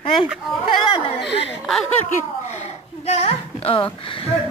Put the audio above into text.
Oh.